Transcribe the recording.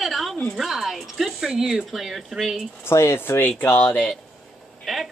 All right. Good for you, player three. Player 3 got it.